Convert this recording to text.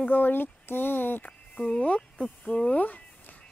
கோழிக்கு குக்கு குக்கு.